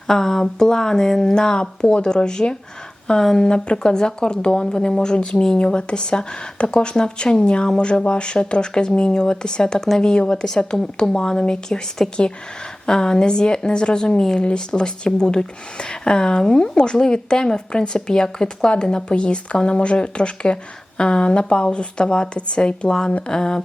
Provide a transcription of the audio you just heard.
Плани на подорожі, наприклад, за кордон, вони можуть змінюватися. Також навчання може ваше трошки змінюватися, так навіюватися туманом, якісь такі незрозумілості будуть. Можливі теми, в принципі, як відкладена поїздка, вона може трошки на паузу ставати цей план.